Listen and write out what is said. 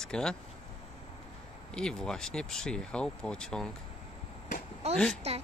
I właśnie przyjechał pociąg. Ostatni.